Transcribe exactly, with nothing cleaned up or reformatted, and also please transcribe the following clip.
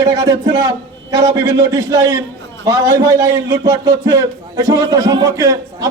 টাকা দিচ্ছে না, কারা বিভিন্ন ডিশ লাইন বা ওয়াইফাই লাইন লুটপাট করছে, এই সমস্ত সম্পর্কে।